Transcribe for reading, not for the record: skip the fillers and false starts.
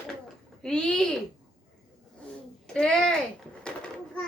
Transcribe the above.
রি। টে।